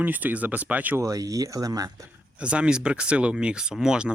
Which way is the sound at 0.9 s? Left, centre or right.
Right.